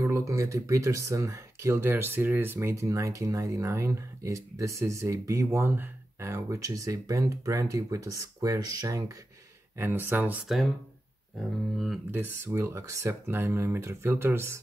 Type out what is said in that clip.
We're looking at the Peterson Kildare series made in 1999. This is a B1, which is a bent brandy with a square shank and a saddle stem. This will accept 9mm filters.